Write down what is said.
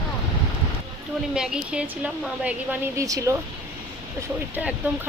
একটুখানি ম্যাগি খেয়েছিলাম, মা ম্যাগি বানিয়ে দিয়েছিল, তো শরীরটা একদম খারাপ।